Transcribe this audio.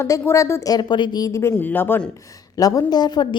অর্ধেক গুঁড়া দুধ, এরপরে দিয়ে দিবেন লবণ। লবণ দেওয়ার পর।